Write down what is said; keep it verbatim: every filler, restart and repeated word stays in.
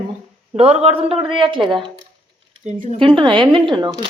Door కొడుతుంటే కూడా తీయట్లేదా? తింటున్నా. ఏం తింటున్నావు?